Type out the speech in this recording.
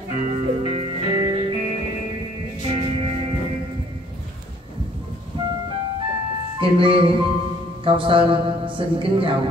Kim Liên, Cao Sơn xin kính chào.